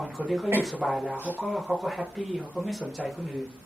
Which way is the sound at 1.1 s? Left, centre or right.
Right.